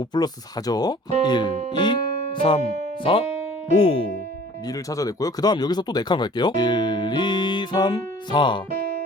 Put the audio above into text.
5 플러스 4죠. 1, 2, 3, 4, 5. 미를 찾아냈고요. 그 다음 여기서 또 4칸 갈게요. 1, 2, 3, 4.